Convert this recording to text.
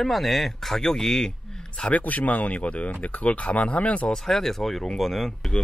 만에 가격이 490만 원이거든. 근데 그걸 감안하면서 사야 돼서 이런 거는 지금.